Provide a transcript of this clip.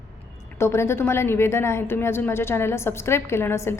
तोपर्यंत तुम्हाला निवेदन आहे, तुम्ही अजून माझ्या चॅनलला सबस्क्राईब केलं नसेल.